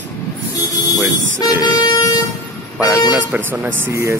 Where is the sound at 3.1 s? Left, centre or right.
Right.